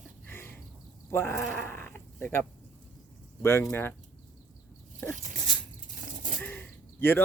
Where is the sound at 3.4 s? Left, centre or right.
Left.